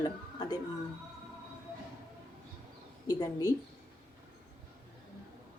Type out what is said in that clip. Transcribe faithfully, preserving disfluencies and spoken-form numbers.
అదే ఇదండి.